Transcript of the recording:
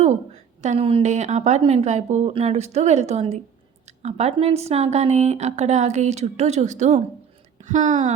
తను ఉండే అపార్ట్మెంట్ వైపు నడుస్తూ వెళ్తోంది. అపార్ట్మెంట్స్ రాగానే అక్కడ ఆగి చుట్టూ చూస్తూ, హా.